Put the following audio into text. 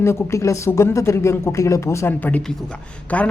കുട്ടികളെ സുഗന്ധദ്രവ്യം കുട്ടികളെ പൂസാൻ പഠിപ്പിക്കുക. കാരണം.